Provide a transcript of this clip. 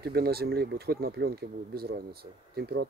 Тебе на земле будет, хоть на пленке будет, без разницы. Температура.